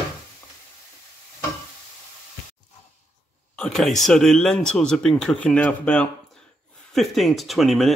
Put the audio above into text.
Okay, so the lentils have been cooking now for about 15 to 20 minutes.